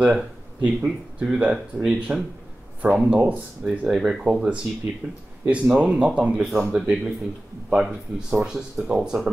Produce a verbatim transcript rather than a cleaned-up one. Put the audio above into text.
The people to that region from north, they, they were called the Sea People, is known not only from the biblical, biblical sources, but also from